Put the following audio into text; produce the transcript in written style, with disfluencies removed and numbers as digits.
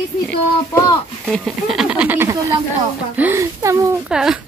Nito po. 10 piso lang po. Sa mukha.